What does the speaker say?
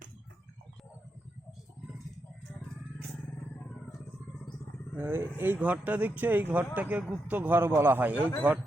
এই ঘরটা দেখছো, এই ঘরটাকে গুপ্ত ঘর বলা হয়। এই ঘর।